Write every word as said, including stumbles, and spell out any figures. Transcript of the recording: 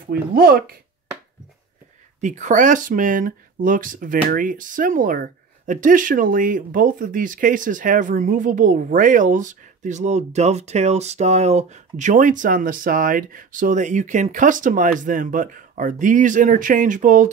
If we look, the Craftsman looks very similar. Additionally, both of these cases have removable rails, these little dovetail style joints on the side so that you can customize them. But are these interchangeable?